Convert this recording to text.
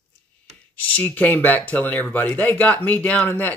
She came back telling everybody, they got me down in that